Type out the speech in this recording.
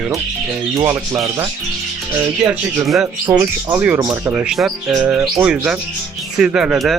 Yuvalıklarda. Gerçekten de sonuç alıyorum arkadaşlar. O yüzden sizlerle de